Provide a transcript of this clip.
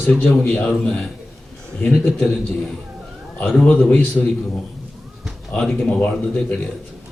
செஞ்சவங்க யாருமே எனக்கு தெரிஞ்சு 60 வயசு வரைக்கும் ஆதிக்கமாக வாழ்ந்ததே கிடையாது.